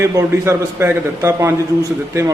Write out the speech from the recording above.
Body service pack دتا، پنج juice دتے۔